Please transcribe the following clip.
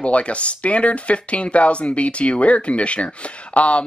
Like a standard 15,000 BTU air conditioner.